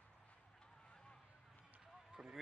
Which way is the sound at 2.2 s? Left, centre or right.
Centre.